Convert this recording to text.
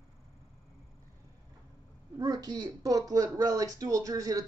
Rookie booklet relics dual jersey to